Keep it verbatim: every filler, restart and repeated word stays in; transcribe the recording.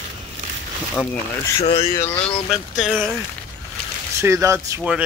I'm gonna show you a little bit there. See, that's where they